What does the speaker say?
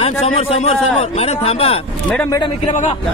Ma'am, समोर समोर समोर. मॅडम, थांबा. मॅडम, मॅडम, इकडे बघा.